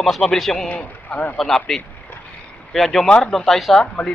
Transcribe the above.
Mas mabilis yung ano, pag na-update. Kuya Jomar, doon tayo sa Mali.